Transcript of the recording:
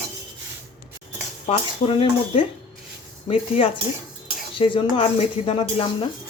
পাঁচ ফোড়নের মধ্যে মেথি আছে, সেই জন্য আর মেথি দানা দিলাম না।